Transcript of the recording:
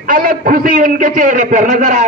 अलग खुशी उनके चेहरे पर नजर आ।